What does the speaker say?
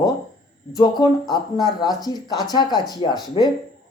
যখন আপনার রাশির কাছাকাছি আসবে।